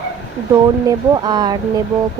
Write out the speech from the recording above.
Drone নেব আর নেব।